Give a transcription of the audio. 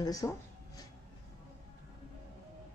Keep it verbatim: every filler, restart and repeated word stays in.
So.